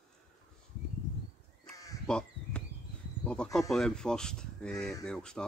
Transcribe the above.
But we'll have a couple of them first, then I'll start.